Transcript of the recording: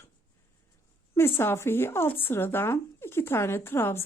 Mesafeyi alt sıradan 2 tane trabzan.